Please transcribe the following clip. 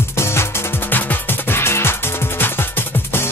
(no speech)